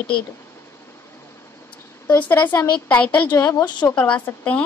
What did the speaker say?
तो इस तरह से हम एक टाइटल जो है वो शो करवा सकते हैं।